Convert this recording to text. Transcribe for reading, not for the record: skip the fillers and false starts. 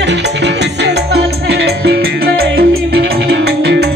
Kesempatan bagimu.